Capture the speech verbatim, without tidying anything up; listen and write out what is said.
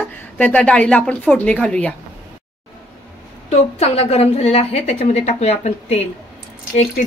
तर त्या डाळीला आपण फोडणी घालूया. टोप चांगला गरम झालेला आहे, त्याच्यामध्ये टाकूया आपण तेल. एक ते.